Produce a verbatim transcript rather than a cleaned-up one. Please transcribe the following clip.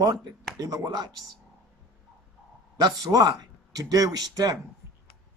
Wanted in our lives. That's why today we stand.